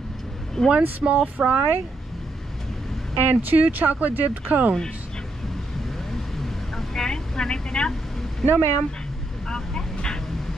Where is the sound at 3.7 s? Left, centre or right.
Right.